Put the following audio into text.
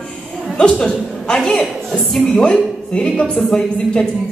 Ну что ж, они с семьей, с Эриком, со своим замечательным.